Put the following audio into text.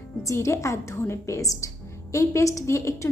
জিরে আর ধনে পেস্ট। এই পেস্ট দিয়ে একটু